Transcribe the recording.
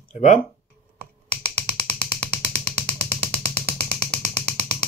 Ahí va.